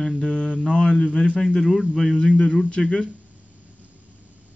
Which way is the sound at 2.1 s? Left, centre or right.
Left.